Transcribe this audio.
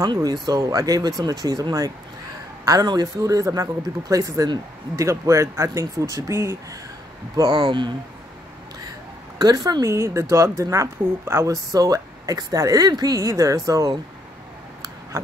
Hungry, so I gave it some of the trees. I'm like, I don't know where your food is. I'm not gonna go people places and dig up where I think food should be. But good for me. The dog did not poop. I was so ecstatic. It didn't pee either, so.